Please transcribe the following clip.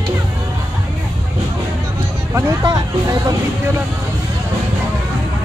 Pangita, kay pag-video lang.